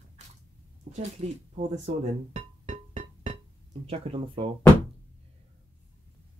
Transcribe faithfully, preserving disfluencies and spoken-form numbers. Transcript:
Gently pour this all in and chuck it on the floor.